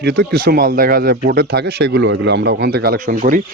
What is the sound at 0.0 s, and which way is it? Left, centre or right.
Speech, right.